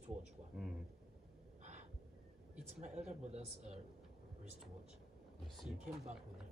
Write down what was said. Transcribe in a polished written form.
Watch kwa. It's my elder brother's wristwatch. He came back with it.